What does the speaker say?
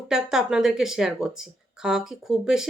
টুকটাক তো আপনাদেরকে শেয়ার করছি। খাওয়া কি খুব বেশি?